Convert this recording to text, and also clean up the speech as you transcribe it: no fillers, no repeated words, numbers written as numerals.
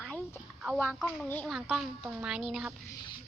เอาวางกล้องตรงนี้วางกล้องตรงไม้นี้นะครับ